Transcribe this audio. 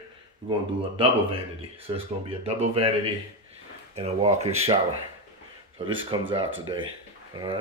We're gonna do a double vanity. So it's gonna be a double vanity and a walk-in shower. So this comes out today. All right.